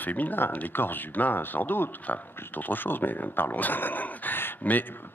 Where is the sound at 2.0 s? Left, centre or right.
Left.